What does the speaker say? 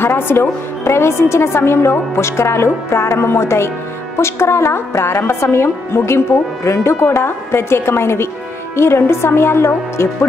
సింహరాశిలో ప్రవేశించిన సమయంలో పుష్కరాలు ప్రారంభమవుతాయి. పుష్కరాల ప్రారంభ సమయం, ముగింపు రెండూ కూడా ప్రత్యేకమైనవి. ఈ రెండు సమయాల్లో ఎప్పుడు